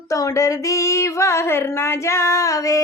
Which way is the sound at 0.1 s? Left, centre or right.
Left.